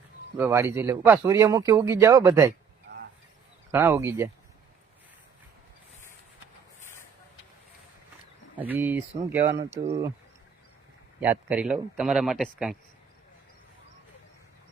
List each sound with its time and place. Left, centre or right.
0.3 s speech: centre
3.7 s speech: centre
8.5 s speech: centre
11.2 s speech: centre